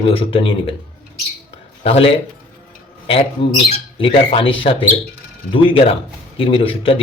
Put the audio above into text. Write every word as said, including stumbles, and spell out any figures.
ওষুধটা নিয়ে নেবেন। তাহলে এক লিটার পানির সাথে দুই গ্রাম কৃমির ওষুধটা।